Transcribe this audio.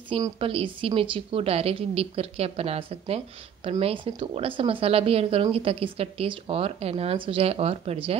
Simple इसी मिर्ची को डायरेक्टली डिप करके आप बना सकते हैं, पर मैं इसमें थोड़ा सा मसाला भी ऐड करूँगी ताकि इसका टेस्ट और एनहांस हो जाए और बढ़ जाए।